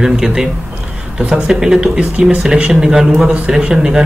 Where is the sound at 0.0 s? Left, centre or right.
Centre.